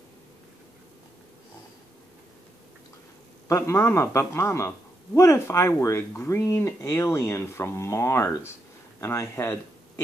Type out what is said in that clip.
But Mama, what if I were a green alien from Mars and I had